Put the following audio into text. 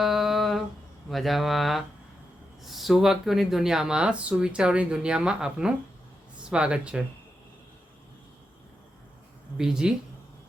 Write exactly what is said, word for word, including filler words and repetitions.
મજામાં? સુવાક્યોની દુનિયામાં, સુવિચારોની દુનિયામાં આપનું સ્વાગત છે. બીજી.